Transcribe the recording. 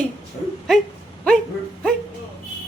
Hey, hey, hey.